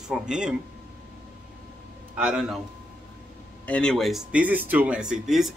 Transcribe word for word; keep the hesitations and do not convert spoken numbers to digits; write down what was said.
From him. I don't know. Anyways, this is too messy. This